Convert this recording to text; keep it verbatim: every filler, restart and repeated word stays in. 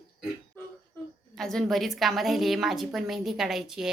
अजून बरीच कामं राहिली आहे. माझी पण मेहंदी काढायची आहे.